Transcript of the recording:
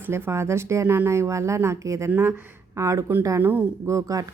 అసలే fathers day నాన్న ఇవాళ, నాకు ఏదన్నా ఆడుకుంటాను గోకార్ట్.